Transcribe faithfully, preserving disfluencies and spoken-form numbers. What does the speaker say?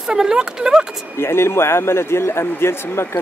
من الوقت للوقت. يعني المعاملة ديال الأمن ديال تما.